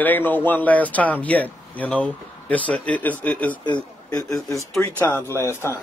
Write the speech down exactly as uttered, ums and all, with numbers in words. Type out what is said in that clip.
It ain't no one last time yet, you know. It's a it, it's, it's, it's, it's, it's three times last time.